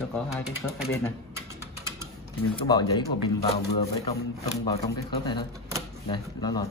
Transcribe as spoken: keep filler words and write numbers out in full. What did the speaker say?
Nó có hai cái khớp hai bên này, thì mình cứ bỏ giấy của mình vào vừa với trong trong vào trong cái khớp này thôi. Đây, nó lọt.